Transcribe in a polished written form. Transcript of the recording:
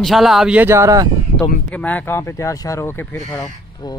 इंशाल्लाह अब ये जा रहा है तो मैं कहाँ पे तैयार श्यार होके फिर खड़ा हूँ। तो।